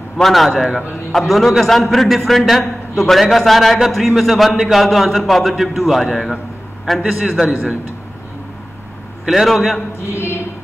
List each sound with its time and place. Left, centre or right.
0.2 s a man's voice: centre
9.3 s a man's voice: centre
10.1 s a sound: left